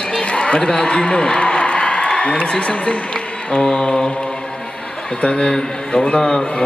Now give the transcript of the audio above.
What about you, Noah? You want to say something? 일단은 너무나.